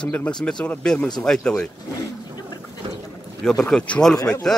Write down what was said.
Ber, 1000 so'm bersa bo'ladi, ber 1000 so'm, ayt давай. Yo, bir kun chiroyli qilib ayt-da.